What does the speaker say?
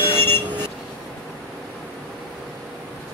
(no speech)